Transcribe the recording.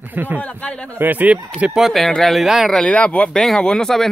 Pero sí, Cipote, en realidad, vos, Benja, vos no sabes.